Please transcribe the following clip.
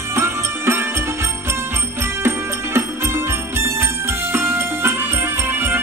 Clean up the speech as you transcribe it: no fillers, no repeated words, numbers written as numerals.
(no speech)